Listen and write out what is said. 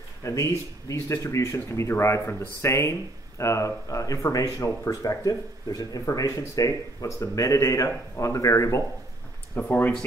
And these distributions can be derived from the same informational perspective. There's an information state. What's the metadata on the variable? Before we've seen